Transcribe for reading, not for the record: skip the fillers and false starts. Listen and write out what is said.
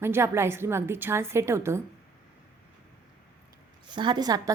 म्हणजे आपलं आईस्क्रीम अगदी छान सेट होतं. 6 ते 7 तास.